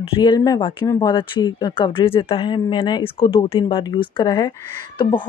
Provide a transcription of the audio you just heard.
Real में वाकई में बहुत अच्छी कवरेज देता है। मैंने इसको 2-3 बार यूज़ करा है तो बहुत।